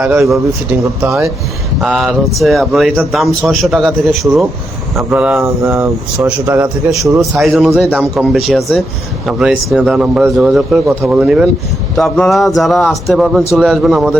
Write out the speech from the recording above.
লাগা ওইভাবেই ফিটিং করতে হয়। আর হচ্ছে আপনার এটার দাম 600 টাকা থেকে শুরু, আপনারা 600 টাকা থেকে শুরু, সাইজ অনুযায়ী দাম কম বেশি আছে। আপনারা স্ক্রিনে দেওয়া নাম্বারে যোগাযোগ করে কথা বলে নেবেন। তো আপনারা যারা আসতে পারবেন চলে আসবেন আমাদের।